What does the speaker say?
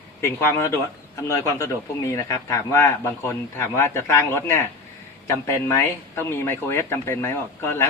สิ่งความสะดวกอำนวยความสะดวกพวกนี้นะครับ ถามว่าบางคนถามว่าจะสร้างรถเนี่ย จำเป็นไหมต้องมีไมโครเวฟจำเป็นไหมบอกก็แล้ว